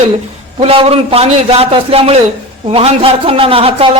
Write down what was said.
पुलावरून पाणी जात असल्यामुळे वाहनधारकांना नाहकाला.